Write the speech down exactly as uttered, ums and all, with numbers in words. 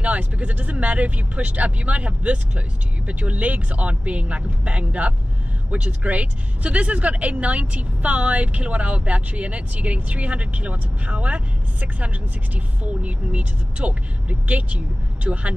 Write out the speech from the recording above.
Nice, because it doesn't matter if you pushed up, you might have this close to you, but your legs aren't being like banged up, which is great. So this has got a ninety-five kilowatt hour battery in it, so you're getting three hundred kilowatts of power, six hundred sixty-four newton meters of torque to get you to a hundred.